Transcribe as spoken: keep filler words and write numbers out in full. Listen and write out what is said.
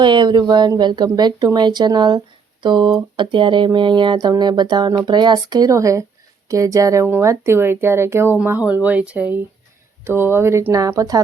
Everyone, welcome back to my channel. તો અત્યારે મેં અહીંયા તમને બતાવવાનો પ્રયાસ કર્યો છે કે જ્યારે હું વાંચતી હોય ત્યારે કેવો માહોલ હોય છે એ. તો આવી રીતના પથાર.